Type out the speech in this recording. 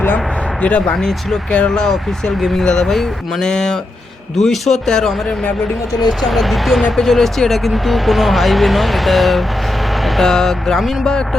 যেটা বানিয়েছিল Kerala official gaming দাদাভাই। মানে 213 আমাদের ম্যাপ লোডিংও চলে এসেছে। আমরা দ্বিতীয় ম্যাপে চলে এসেছি। এটা কিন্তু কোনো হাইওয়ে নয়, এটা একটা গ্রামীণ বা একটা।